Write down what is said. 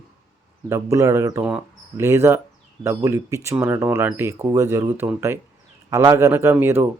డబ్బులు అడగటం లేదా డబ్బులు ఇప్పించమనడం లాంటివి ఎక్కువగా జరుగుతూ ఉంటాయి. అలా గనక మీరు.